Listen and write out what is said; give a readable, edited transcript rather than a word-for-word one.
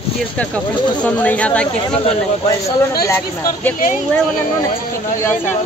ये इसका कपड़ा पसंद नहीं आता किसी को नहीं। देखो वो वाला लो ना, चिक्की के लिए।